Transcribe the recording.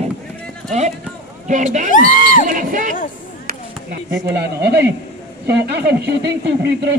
Up. Jordan. Bumalaksak. Bicolano. Okay. So, Akop shooting, two free throws.